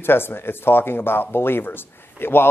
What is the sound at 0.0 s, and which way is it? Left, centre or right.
Speech, left.